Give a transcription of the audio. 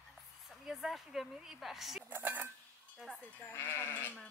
یه ظرفی بمیری، ای بخشی. دستت درد نکنه.